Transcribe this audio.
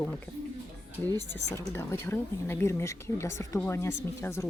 Сумки. 249 гривень. Набір мішків для сортування сміття з.